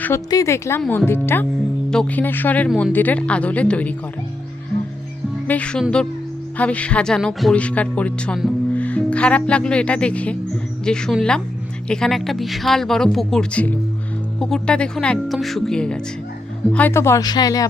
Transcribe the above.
সত্যিই দেখলাম মন্দিরটা দক্ষিণেশ্বরের মন্দিরের আদলে তৈরি করা, বেশ সুন্দরভাবে সাজানো, পরিষ্কার পরিচ্ছন্ন। খারাপ লাগলো এটা দেখে যে শুনলাম এখানে একটা বিশাল বড় পুকুর ছিল। পুকুরটা দেখুন একদম শুকিয়ে গেছে, হয়তো বর্ষা এলে।